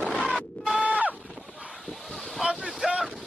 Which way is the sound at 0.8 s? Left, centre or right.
Right.